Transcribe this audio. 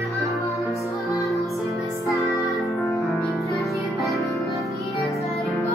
Aanvallen zolang als je bestaat. Ik draag je bij me, maakt niet uit waar ik.